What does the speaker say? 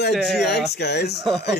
That GX, guys. I